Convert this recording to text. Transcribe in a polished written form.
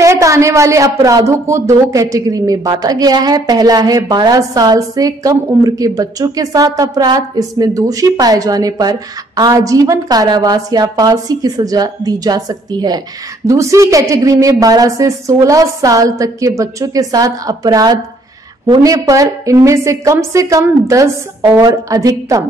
तहत आने वाले अपराधों को दो कैटेगरी में बांटा गया है। पहला है 12 साल से कम उम्र के बच्चों के साथ अपराध। इसमें दोषी पाए जाने पर आजीवन कारावास या फांसी की सजा दी जा सकती है। दूसरी कैटेगरी में 12 से 16 साल तक के बच्चों के साथ अपराध होने पर इनमें से कम से कम 10 और अधिकतम।